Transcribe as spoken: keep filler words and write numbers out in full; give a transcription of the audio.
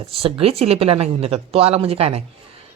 सगळे चिलेपिलांना घेऊन येतात. तो आला म्हणजे काय नाही.